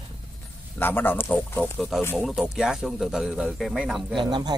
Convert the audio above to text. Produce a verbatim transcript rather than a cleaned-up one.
Là bắt đầu nó tuột tuột từ từ, mũ nó tuột giá xuống từ từ từ cái mấy năm cái. Là năm.